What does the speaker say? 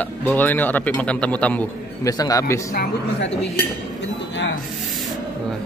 Baru kali ini Rapi makan tambu-tambu. Biasa nggak habis. Tambu cuma satu biji bentuknya.